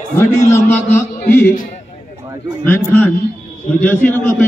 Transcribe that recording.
अड़ी लंबा का किक मेनखान जर्सी नंबर।